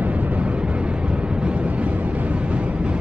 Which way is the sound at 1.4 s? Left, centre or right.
Right.